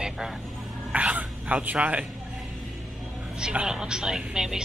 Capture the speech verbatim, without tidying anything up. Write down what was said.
Paper. I'll, I'll try. See what it looks like. Maybe.